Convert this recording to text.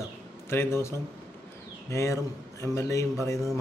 ഇത്രയും ദിവസം മേയറും MLAയും പറയുന്നത്.